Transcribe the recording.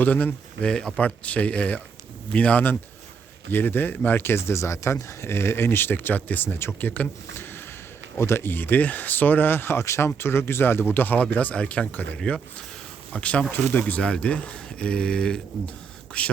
Odanın ve binanın yeri de merkezde zaten. Eniştek Caddesi'ne çok yakın. O da iyiydi. Sonra akşam turu güzeldi. Burada hava biraz erken kararıyor. Akşam turu da güzeldi. Kışa